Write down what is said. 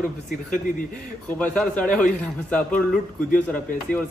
پسې نښتي دي، خو بس هر سړی وایي چې مسافر لوټ کړو، دیو سره پیسې.